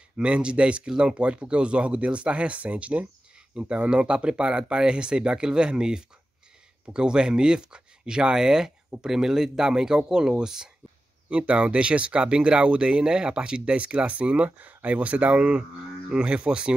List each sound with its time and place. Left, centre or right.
0.2 s speech: right
11.2 s speech: right